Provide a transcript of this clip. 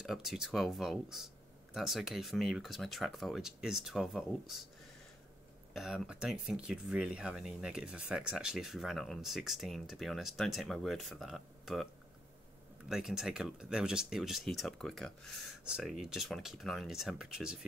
Up to 12 volts. That's okay for me because my track voltage is 12 volts. I don't think you'd really have any negative effects actually if you ran it on 16, to be honest. Don't take my word for that, but they can take it will just heat up quicker. So you just want to keep an eye on your temperatures if